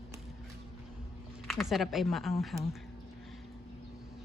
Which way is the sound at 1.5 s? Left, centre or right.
Centre.